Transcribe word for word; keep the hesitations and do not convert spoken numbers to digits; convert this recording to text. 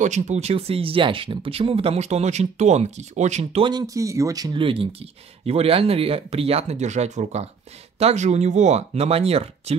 Очень получился изящным. Почему? Потому что он очень тонкий, очень тоненький и очень легенький. Его реально ре- приятно держать в руках. Также у него на манер